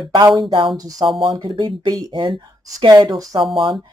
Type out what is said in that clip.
Bowing down to someone, could have been beaten, scared of someone.